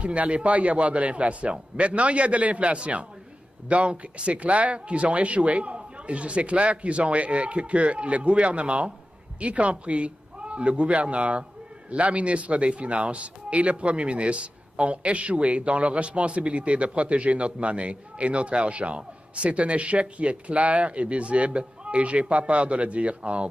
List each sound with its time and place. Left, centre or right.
0.0 s a man's voice: right